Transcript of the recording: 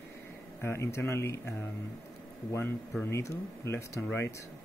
Internally, one per needle, left and right.